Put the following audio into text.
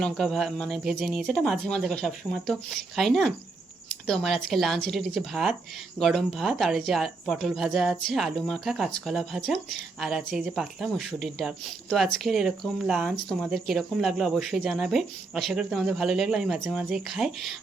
লঙ্কা মানে ভেজে নিয়েছি। এটা মাঝে মাঝে, সবসময় তো খাই না। তো আমার আজকে লাঞ্চ এটা যে ভাত, গরম ভাত, আর এই যে পটল ভাজা আছে, আলু মাখা, কাঁচকলা ভাজা, আর আছে এই যে পাতলা মুসুরির ডাল। তো আজকের এরকম লাঞ্চ তোমাদের কীরকম লাগলো অবশ্যই জানাবে। আশা করি তোমাদের ভালো লাগলো। আমি মাঝে মাঝে খাই।